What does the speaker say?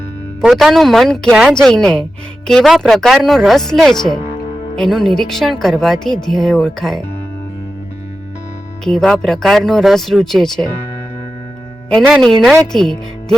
પોતાનું મન ક્યાં જઈને કેવા પ્રકારનો રસ લે છે એનું નિરીક્ષણ કરવાથી ધ્યેય ઓળખાય. કેવા પ્રકારનો રસ રૂચે છે એના નિર્ણયથી.